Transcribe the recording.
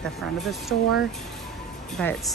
The front of the store, but